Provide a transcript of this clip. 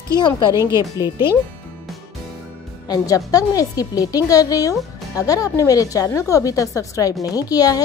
इसकी हम करेंगे प्लेटिंग। एंड जब तक मैं इसकी प्लेटिंग कर रही हूँ, अगर आपने मेरे चैनल को अभी तक सब्सक्राइब नहीं किया है।